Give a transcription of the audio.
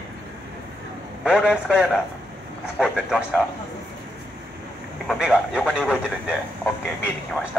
ボールを使うようなスポーツやってました？今目が横に動いてるんで OK、見えてきました。